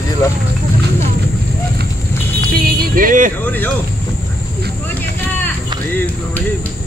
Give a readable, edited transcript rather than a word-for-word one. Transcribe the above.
Yelah. Jauh ni, jauh. Bismillahirrahmanirrahim.